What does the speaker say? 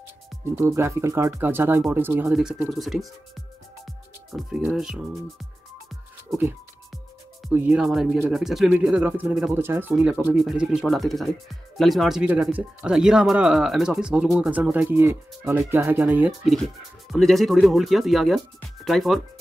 जिनको graphical card का ज़्यादा इंपॉर्टेंस हो यहाँ से देख सकते हैं कुछ कुछ settings, configure, okay. तो ये रहा हमारा एनवीडिया का ग्राफिक्स। एक्चुअली एनवीडिया का ग्राफिक्स मैंने देखा बहुत अच्छा है, सोनी लैपटॉप में भी पहले से प्री इंस्टॉल आते थे सारे। फिलहाल इसमें 8 GB का ग्राफिक्स है। अच्छा, ये रहा हमारा MS office. बहुत लोगों का कंसर्न होता है कि ये लाइक क्या है क्या नहीं है। ये देखिए, हमने जैसे ही थोड़ी देर होल्ड किया तो ये आ गया ट्राई फॉर।